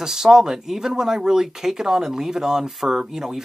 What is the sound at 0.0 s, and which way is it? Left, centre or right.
Speech, centre.